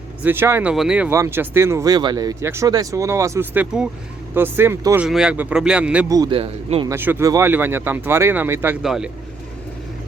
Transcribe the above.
Звичайно, вони вам частину виваляють. Якщо десь воно у вас у степу, то з цим теж, ну, якби проблем не буде. Ну, насчет вивалювання там тваринами і так далі.